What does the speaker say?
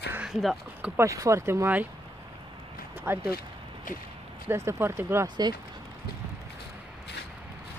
Da, copaci foarte mari, adică de astea foarte groase.